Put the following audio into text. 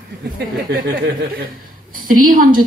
300.